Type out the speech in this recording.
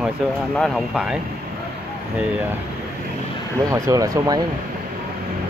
Hồi xưa anh nói là không phải, thì không biết hồi xưa là số mấy.